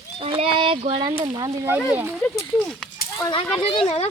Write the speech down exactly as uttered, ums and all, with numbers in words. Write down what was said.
અલે, એ ઘોડાને તો ના મિલાઈ લે. ઓલા કરતા તો નાના.